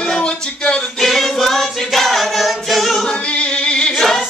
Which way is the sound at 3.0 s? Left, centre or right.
Centre.